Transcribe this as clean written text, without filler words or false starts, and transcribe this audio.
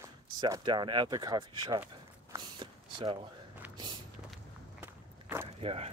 sat down at the coffee shop. So, yeah.